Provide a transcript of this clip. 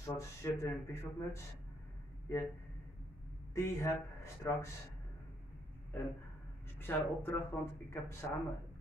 Zwarte shirt en bivakmuts. Die heb straks een speciale opdracht, want ik heb samen.